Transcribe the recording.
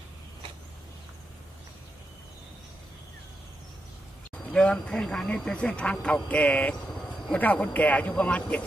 เดิมเส้นทางนี้เป็นเส้นทางเก่าแก่ คนเฒ่าคนแก่อายุประมาณ